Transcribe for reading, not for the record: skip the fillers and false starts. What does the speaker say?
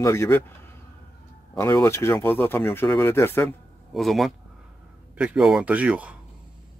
Gibi ana yola çıkacağım, fazla atamıyorum şöyle böyle dersen o zaman pek bir avantajı yok.